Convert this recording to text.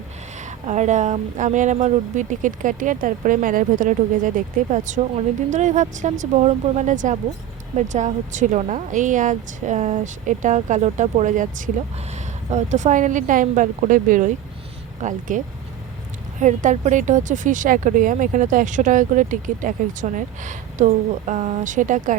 আর আমি আর আমার would-be ticket কাটিয়ে তারপরে মেলার ভেতরে ঢুকে যাই। দেখতেই পাচ্ছ, অনেকদিন ধরেই ভাবছিলাম যে বহরমপুর মেলা যাবো, বাট যাওয়া হচ্ছিল না। এই আজ এটা কালোটা পড়ে যাচ্ছিলো, তো ফাইনালি টাইম বার করে বেরোই কালকে। আর তারপরে এটা হচ্ছে ফিশ অ্যাকোয়ারিয়াম। এখানে তো 100 টাকা করে টিকিট এক একজনের, তো সেটা।